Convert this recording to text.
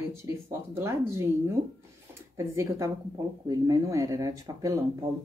Eu tirei foto do ladinho pra dizer que eu tava com Paulo Coelho, mas não era, era de papelão. Paulo.